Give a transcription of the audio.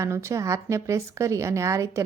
છે. હાથને પ્રેસ કરી અને આ રીતે.